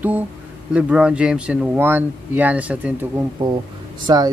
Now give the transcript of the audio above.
2 LeBron James and 1 Giannis Antetokounmpo sa